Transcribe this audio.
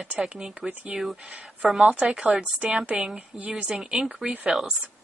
Technique with you for multicolored stamping using ink refills.